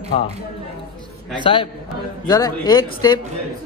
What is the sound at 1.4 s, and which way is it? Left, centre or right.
Speech, centre.